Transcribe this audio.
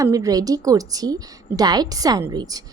আমি রেডি করছি diet sandwich.